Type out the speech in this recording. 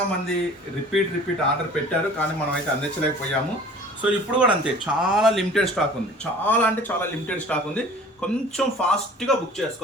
మంది repeat repeat order పెట్టారు, కానీ మనం అయితే అందించలేకపోయాము. సో ఇప్పుడు కూడా అంతే, చాలా లిమిటెడ్ స్టాక్ ఉంది. చాలా అంటే చాలా లిమిటెడ్ స్టాక్ ఉంది. కొంచెం ఫాస్ట్గా బుక్ చేసుకో.